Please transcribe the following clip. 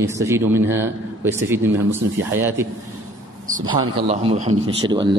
يستفيد منها ويستفيد منها المسلم في حياته. سبحانك اللهم وبحمدك، نشهد أن.